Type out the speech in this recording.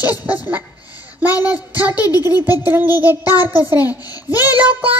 -30 degree पे तिरंगे के तार कस रहे हैं। वे लोग कौन?